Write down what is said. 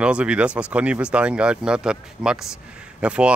Genauso wie das, was Conny bis dahin gehalten hat, hat Max hervorragend.